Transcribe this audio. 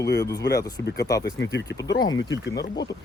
Дозволяти собі кататись не тільки по дорогам, не тільки на роботу.